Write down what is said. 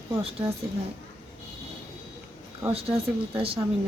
কষ্ট আছে ভাই, কষ্ট আছে বলতে আর স্বামী।